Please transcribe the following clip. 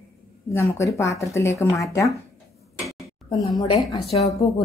ഇത് നമുക്കൊരു പാത്രത്തിലേക്ക് മാറ്റാം. അപ്പം നമ്മുടെ അശോകപ്പൂ.